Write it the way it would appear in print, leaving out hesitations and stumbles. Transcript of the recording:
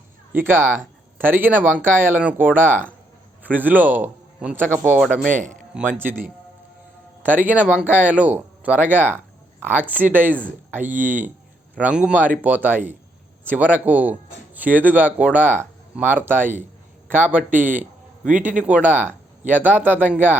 ఇక తరిగిన వంకాయలను కూడా ఫ్రిడ్జ్లో ఉంచకపోవడమే మంచిది. తరిగిన వంకాయలు త్వరగా ఆక్సిడైజ్ అయ్యి రంగు మారిపోతాయి. చివరకు చేదుగా కూడా మారతాయి. కాబట్టి వీటిని కూడా యథాతథంగా.